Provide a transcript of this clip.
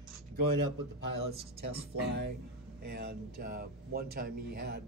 Going up with the pilots to test fly, and one time he had